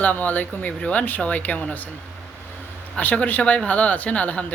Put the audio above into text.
আসসালামু আলাইকুম এভরিওয়ান, সবাই কেমন আছেন? আশা করি সবাই ভালো আছেন। আলহামদুলিল্লাহ।